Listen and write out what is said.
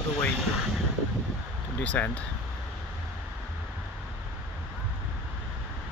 The way to descend.